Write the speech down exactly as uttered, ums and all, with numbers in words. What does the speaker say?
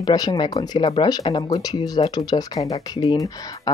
Brushing my concealer brush, and I'm going to use that to just kind of clean.